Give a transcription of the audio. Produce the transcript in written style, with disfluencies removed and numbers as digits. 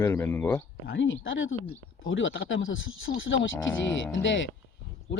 맺는 거야? 아니, 다른 애도 벌이 왔다 갔다 하면서 수정을 시키지. 아. 근데.